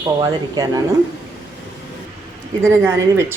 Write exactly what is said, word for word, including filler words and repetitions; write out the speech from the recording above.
പോവാതിരിക്കാനാണ്. ഇതിനെ ഞാനിനി വെച്ച്.